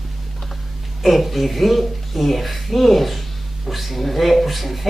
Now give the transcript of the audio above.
Επειδή οι ευθείες που συνθέτουν.